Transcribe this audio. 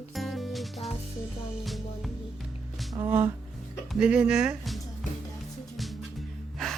감사합니다, 수정 이모님. 릴리는? 감사합니다, 수정 이모님.